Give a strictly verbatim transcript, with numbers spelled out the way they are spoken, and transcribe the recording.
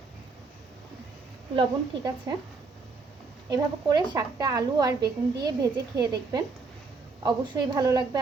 লবণ ঠিক আছে। এভাবে করে শাকটা আলু আর বেগুন দিয়ে ভেজে খেয়ে দেখবেন, অবশ্যই ভালো লাগবে।